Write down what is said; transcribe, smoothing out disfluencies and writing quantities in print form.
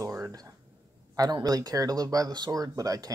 Sword. I don't really care to live by the sword, but I can.